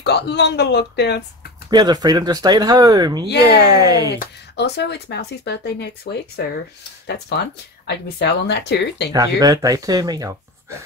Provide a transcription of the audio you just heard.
Got longer lockdowns. We have the freedom to stay at home. Yay! Also, it's Mousie's birthday next week, so that's fun. I can miss out on that too. Thank you. Happy birthday to me. Oh.